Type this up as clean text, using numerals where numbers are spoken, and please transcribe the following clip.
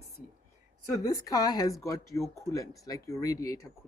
See. So this car has got your coolant, like your radiator coolant.